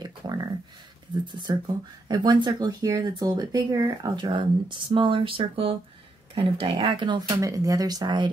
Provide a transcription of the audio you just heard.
A corner because it's a circle. I have one circle here that's a little bit bigger. I'll draw a smaller circle kind of diagonal from it in the other side.